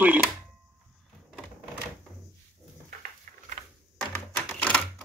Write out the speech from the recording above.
Или.